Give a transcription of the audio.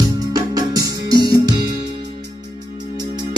(no speech)